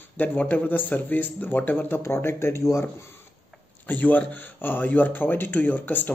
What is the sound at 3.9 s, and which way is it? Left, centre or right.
Speech, left.